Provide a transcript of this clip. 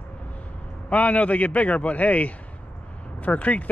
Well, I know they get bigger, but hey, for a creek